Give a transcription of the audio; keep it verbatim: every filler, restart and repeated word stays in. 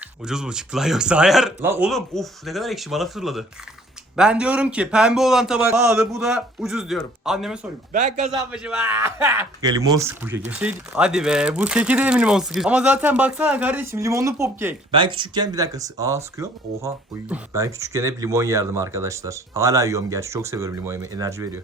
Ucuz mu çıktı lan yoksa? Hayır. Lan oğlum uf, ne kadar ekşi, bana fırladı. Ben diyorum ki pembe olan tabak pahalı, bu da ucuz diyorum. Anneme sorayım. Ben kazanmışım. Ya limon sık bu keke. Şey, hadi be, bu keke de mi limon sıkıcı? Ama zaten baksana kardeşim, limonlu pop kek. Ben küçükken, bir dakika, sı- aa sıkıyor mu? Oha. Oy. Ben küçükken hep limon yerdim arkadaşlar. Hala yiyorum gerçi, çok seviyorum limon yemeyi. Enerji veriyor.